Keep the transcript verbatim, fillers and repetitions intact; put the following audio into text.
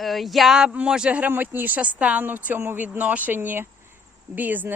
Я, може, грамотніша стану в цьому відношенні бізнесу.